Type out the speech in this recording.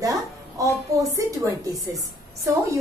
The opposite vertices. So you